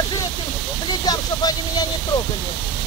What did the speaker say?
Этим блядям, чтобы они меня не трогали.